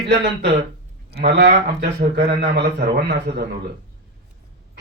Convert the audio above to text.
बघितल्यानंतर मला, आमच्या सहकाऱ्यांना, मला सर्वांना असं जाणवलं.